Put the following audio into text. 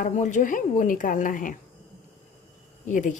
आर्मोल जो है वो निकालना है। ये देखिए।